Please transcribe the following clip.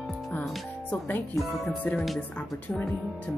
So thank you for considering this opportunity to